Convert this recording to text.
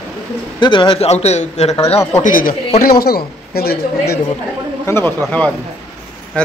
ଦେ ଦେ, ଆଉ ଗୋଟେ ଏଟା କାଣା ପଟି ଦେଇଦିଅ। ପଟି ନେ ବସ କଣ? ଦେ ଦେ, ଦେ ଦେ, ପଟି। କେନ୍ତା ବସଲା ହେବା।